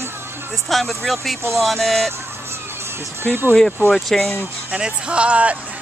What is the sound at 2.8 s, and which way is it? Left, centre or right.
Speech, right.